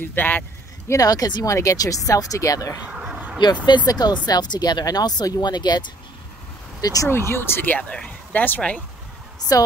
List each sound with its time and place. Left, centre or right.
0.0 s speech: left
0.8 s speech: left
2.8 s a sound: centre
3.8 s speech: left
6.8 s speech: left
7.1 s speech: left
9.5 s a woman's voice: left